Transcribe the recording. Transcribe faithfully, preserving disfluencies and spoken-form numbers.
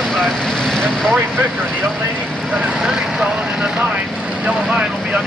And Corey Fisher, the young lady that is very solid in the nine. Yellow nine will be on.